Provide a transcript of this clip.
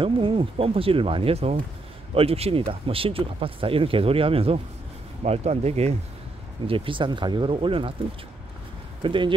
너무 펌퍼질을 많이 해서 얼죽신이다, 뭐 신축 아파트다 이런 개소리 하면서 말도 안 되게 이제 비싼 가격으로 올려놨던 거죠. 근데 이제